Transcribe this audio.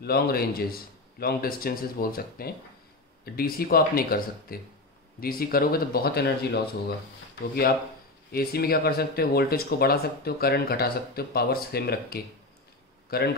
Long ranges, long distances बोल सकते हैं। डीसी को आप नहीं कर सकते, डीसी करोगे तो बहुत एनर्जी लॉस होगा, क्योंकि आप एसी में क्या कर सकते हो, वोल्टेज को बढ़ा सकते हो, करंट घटा सकते हो, पावर सेम रख के। करंट।